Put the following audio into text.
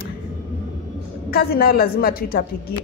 Kazi nayo lazima tu itapigia.